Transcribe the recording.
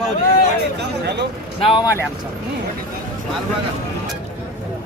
नावा माल आहे आमचा.